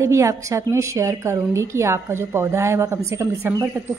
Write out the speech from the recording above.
भी आपके साथ में शेयर करूंगी कि आपका जो पौधा है वह कम से कम दिसंबर तक तो।